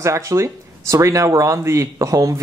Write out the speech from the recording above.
Actually. So right now we're on the home.